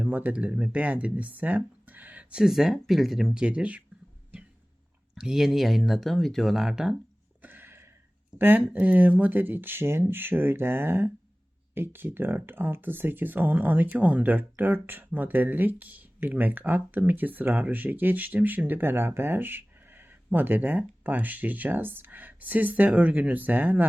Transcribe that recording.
Modellerimi beğendinizse size bildirim gelir yeni yayınladığım videolardan. Ben model için şöyle 2, 4, 6, 8, 10, 12, 14, 4 modellik ilmek attım. 2 sıra haroşa geçtim. Şimdi beraber modele başlayacağız. Siz de örgünüze